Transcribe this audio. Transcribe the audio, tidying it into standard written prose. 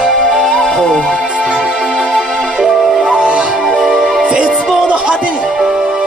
こう伝える。絶望の果てに。